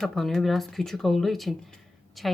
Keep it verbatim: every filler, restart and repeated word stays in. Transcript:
Kapanıyor. Biraz küçük olduğu için çay.